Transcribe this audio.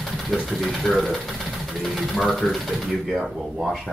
just to be sure that the markers that you get will wash